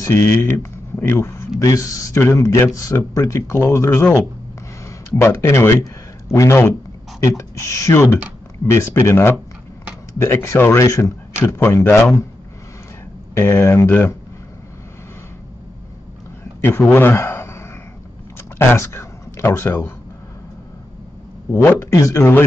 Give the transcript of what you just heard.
See if this student gets a pretty close result. But anyway, we know it should be speeding up. The acceleration should point down. And if we want to ask ourselves, what is the